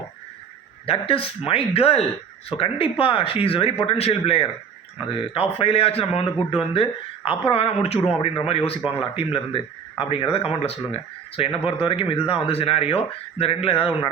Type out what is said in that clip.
That is my girl. So கண்டிப்பாக she is very potential player. அது top 5லையாச்சும் நம்ம வந்து கூப்பிட்டு வந்து அப்புறம் வேணால் முடிச்சு விடுவோம் அப்படின்ற மாதிரி யோசிப்பாங்களா டீம்லேருந்து அப்படிங்கிறத கமெண்ட்டில் சொல்லுங்கள். ஸோ என்னை பொறுத்த வரைக்கும் இதுதான் வந்து சினாரியோ. இந்த ரெண்டில் ஏதாவது ஒன்று.